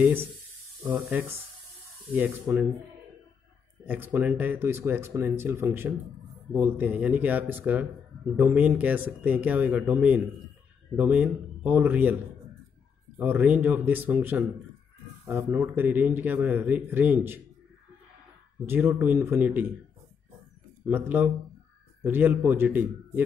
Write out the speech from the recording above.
Base और x ये exponent है, तो इसको एक्सपोनेंशियल फंक्शन बोलते हैं। यानी कि आप इसका डोमेन कह सकते हैं, क्या होएगा? Domain all real, और range of this function आप नोट करिए, रेंज क्या बने, range 0 to infinity, मतलब रियल पॉजिटिव। ये।